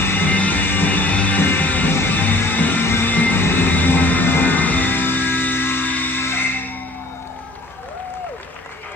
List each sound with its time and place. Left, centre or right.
0.0 s music: left
0.3 s music: left